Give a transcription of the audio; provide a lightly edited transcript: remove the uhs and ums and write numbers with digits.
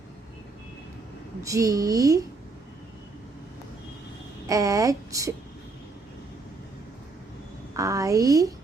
G H I.